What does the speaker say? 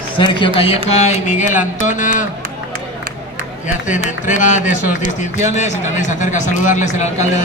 Sergio Calleja y Miguel Antona, que hacen entrega de sus distinciones, y también se acerca a saludarles el alcalde.